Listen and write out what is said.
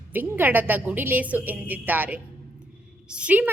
ವಿಂಗಡದ ಗುಡಿಲೇಸು ಎಂದಿದ್ದಾರೆ.